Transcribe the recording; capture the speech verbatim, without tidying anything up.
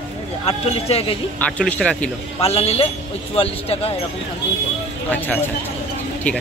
আটচল্লিশ টাকা কেজি। আটচল্লিশ টাকা কিলো। পাল্লা নিলে ওই চুয়াল্লিশ টাকা এরকম সামথিং পড়বে। আচ্ছা আচ্ছা, ঠিক আছে।